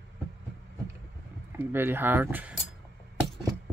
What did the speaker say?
Very hard.